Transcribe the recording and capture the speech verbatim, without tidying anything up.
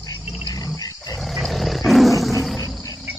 (no speech)